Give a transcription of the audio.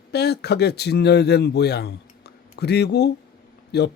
빽하게 진열된 모양, 그리고 옆.